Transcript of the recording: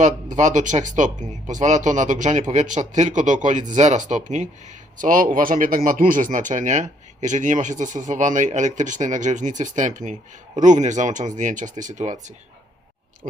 2 do 3 stopni. Pozwala to na dogrzanie powietrza tylko do okolic 0 stopni, co uważam jednak ma duże znaczenie, jeżeli nie ma się zastosowanej elektrycznej nagrzewnicy wstępnej. Również załączam zdjęcia z tej sytuacji.